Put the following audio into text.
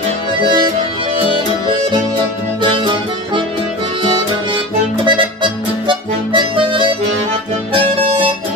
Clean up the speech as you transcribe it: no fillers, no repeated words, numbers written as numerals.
(no speech)